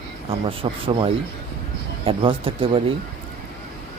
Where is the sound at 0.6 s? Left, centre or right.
Right.